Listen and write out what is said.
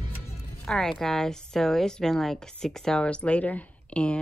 All right, guys, so it's been like 6 hours later, and